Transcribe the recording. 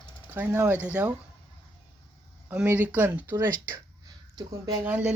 काय नाव आहे त्याच्यावर? American tourist. तिकडून बॅग आणलेली.